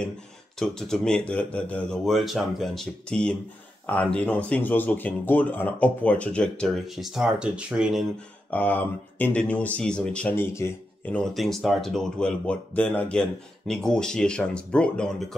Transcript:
To make the World Championship team. And, you know, things was looking good on an upward trajectory. She started training in the new season with Shaneke. You know, things started out well, but then again, negotiations broke down because